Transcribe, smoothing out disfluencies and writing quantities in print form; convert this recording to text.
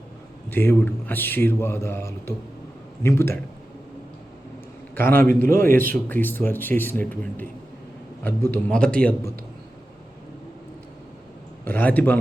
దేవుడు ఆశీర్వాదాలతో నింపుతాడు. కానా విందులో యేసుక్రీస్తు వారు చేసినటువంటి అద్భుతం, మొదటి అద్భుతం, రాతి.